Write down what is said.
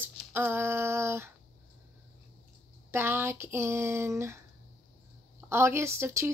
Back in August of